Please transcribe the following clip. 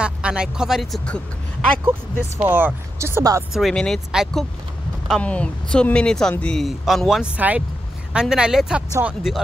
And I covered it to cook. I cooked this for just about 3 minutes. I cooked 2 minutes on one side, and then I later turned the